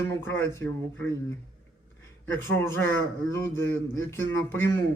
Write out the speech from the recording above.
Демократії в Україні. Якщо вже люди, які напряму.